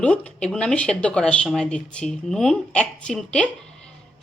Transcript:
হলুদ, এগুলো আমি সেদ্ধ করার সময় দিচ্ছি। নুন এক চিমটে।